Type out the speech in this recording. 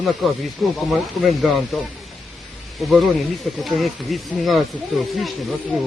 Наказу військового коменданта оборони міста Кропивницького від 17 січня 22.